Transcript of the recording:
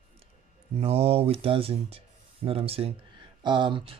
No, it doesn't. You know what I'm saying?